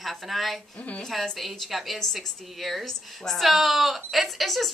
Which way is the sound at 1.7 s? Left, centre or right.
Centre.